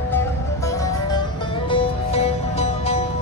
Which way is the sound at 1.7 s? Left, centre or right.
Centre.